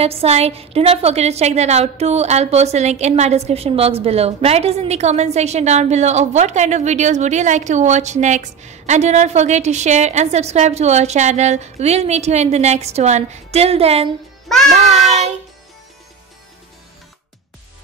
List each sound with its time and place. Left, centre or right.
0.0 s a woman's voice: right